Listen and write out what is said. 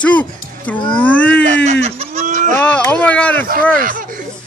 2, 3. Oh my God, at first.